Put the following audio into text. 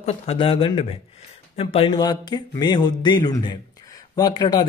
හදාගන්න බෑ. දැන් පළවෙනි වාක්‍යය මේ හොද්දේ ලුණු නෑ. වාක්‍ය රටා.